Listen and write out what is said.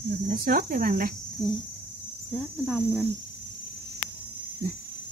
Rồi nó xốp cái bằng đây. Xốp nó bong lên. Nè.